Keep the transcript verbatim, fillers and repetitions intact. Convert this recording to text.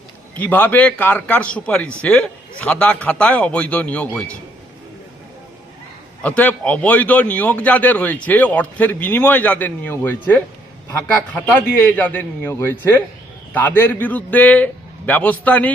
কিভাবে কার কার সুপারিশে সাদা খাতায় অবৈধ নিয়োগ হয়েছে। অতএব অবৈধ নিয়োগ যাদের হয়েছে, অর্থের বিনিময়ে যাদের নিয়োগ হয়েছে, ফাঁকা খাতা দিয়ে যাদের নিয়োগ হয়েছে, তাদের বিরুদ্ধে ব্যবস্থা নিক।